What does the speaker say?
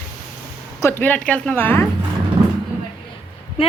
కొత్తిమీర అట్టుకెళ్తున్నావా? నేను.